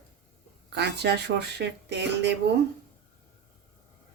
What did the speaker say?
কাঁচা সর্ষের তেল দেব।